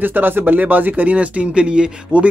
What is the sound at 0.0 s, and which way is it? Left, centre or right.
Speech, right.